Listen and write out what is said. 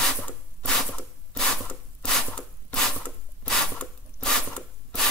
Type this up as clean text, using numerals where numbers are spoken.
(no speech)